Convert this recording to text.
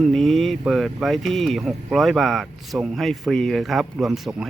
นี้เปิดไว้ที่ 600 บาท ส่งให้ฟรีเลยครับ รวมส่งให้